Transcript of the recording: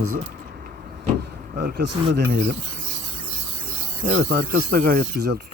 Arkasını da deneyelim. Evet, arkası da gayet güzel.